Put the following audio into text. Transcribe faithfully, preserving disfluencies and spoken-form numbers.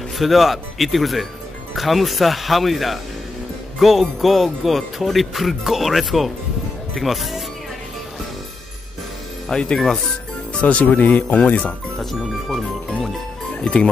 それでは行ってくるぜ。감사합니다。 Go go go triple go let's go。行ってきます。はい、行ってきます。久しぶりにオモニさん、立ち飲みホルモンオモニ行ってきます。